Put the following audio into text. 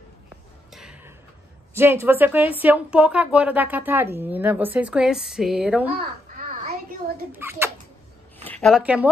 Gente, você conheceu um pouco agora da Catarina. Vocês conheceram. Ela quer